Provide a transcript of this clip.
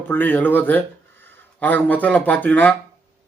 70. ஆக மொத்தத்தில் பார்த்தீங்கன்னா.